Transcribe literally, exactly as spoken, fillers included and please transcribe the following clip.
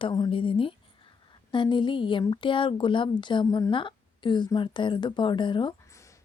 ತೊಗೊಂಡಿದ್ದೀನಿ. ನಾನಿಲ್ಲಿ M T R gulab ಜಾಮೂನ್ನ use ಮಾಡ್ತಾಯಿರೋದು ಪೌಡರು.